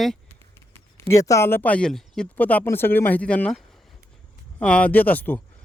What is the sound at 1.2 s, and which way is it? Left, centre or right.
Speech, left.